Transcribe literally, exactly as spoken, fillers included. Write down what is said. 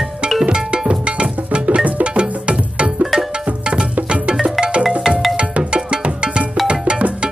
(no speech)